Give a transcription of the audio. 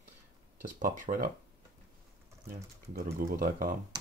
Just pops right up. Yeah, you can go to google.com.